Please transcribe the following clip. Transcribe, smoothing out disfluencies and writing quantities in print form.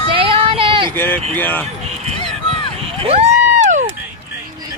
Stay on it! You get it, Brianna. Woo!